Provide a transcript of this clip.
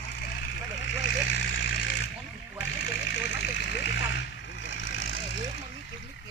บ่ได้ป่วยเด้ มันสิปวด มันจะไม่โดน มันจะสิลืมซ้ำ เออ ลืม มันมีเก็บมีเก็